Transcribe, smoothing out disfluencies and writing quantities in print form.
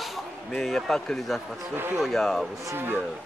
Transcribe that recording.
Mais il n'y a pas que les infrastructures, il y a aussi